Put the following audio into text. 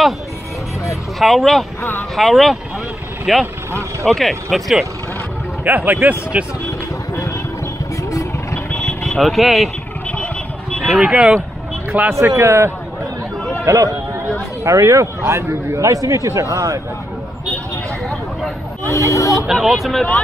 Howrah? Howrah? Yeah? Okay, let's do it. Yeah, like this, just. Okay. Here we go. Classic, hello. How are you? Nice to meet you, sir. An ultimate.